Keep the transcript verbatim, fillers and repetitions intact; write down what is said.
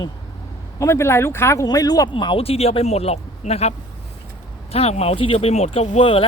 ก็ไม่เป็นไรลูกค้าคงไม่รวบเหมาทีเดียวไปหมดหรอกนะครับ ถ้าหากเหมาทีเดียวไปหมดก็เวอร์แล้ว